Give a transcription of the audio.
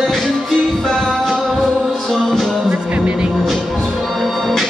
Let's go, Minnie.